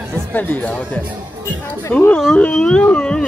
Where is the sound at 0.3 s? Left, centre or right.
Left.